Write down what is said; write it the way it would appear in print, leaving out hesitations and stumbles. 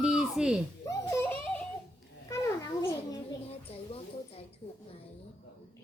ดีๆสิ ก็หนูร้องเพลงไง ไม่แน่ใจว่าเข้าใจถูกไหม